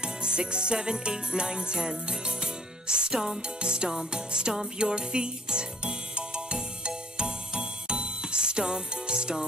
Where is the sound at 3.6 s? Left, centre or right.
Right.